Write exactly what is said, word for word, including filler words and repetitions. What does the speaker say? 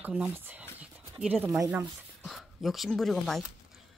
그럼 남았어요. 아직도. 이래도 많이 남았어요. 욕심 부리고 많이.